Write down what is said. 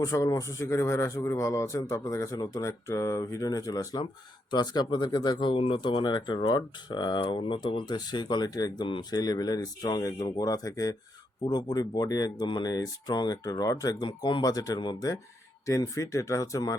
সকল মৎস্য শিকারী ভাইরা, আশা করি ভালো আছেন। তো আপনাদের কাছে নতুন একটা ভিডিও নিয়ে চলে আসলাম। তো আজকে আপনাদেরকে দেখো উন্নত মানের একটা রড, উন্নত বলতে সেই কোয়ালিটির, একদম সেই লেভেলের স্ট্রং, একদম গোড়া থেকে পুরোপুরি বডি একদম মানে স্ট্রং একটা রড, একদম কম বাজেটের মধ্যে 10 ফিট। এটা হচ্ছে।